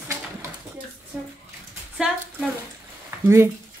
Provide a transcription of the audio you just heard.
Ça, maman. Oui.